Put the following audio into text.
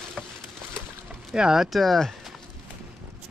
Yeah, that.